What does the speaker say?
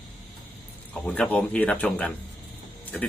ขอบคุณครับผมที่รับชมกัน